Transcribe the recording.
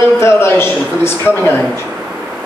Foundation for this coming age.